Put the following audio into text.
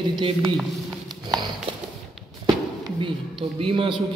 રીતે બી, તો બીમાં શું?